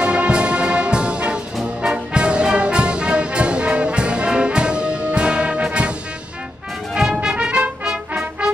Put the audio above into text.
(no speech)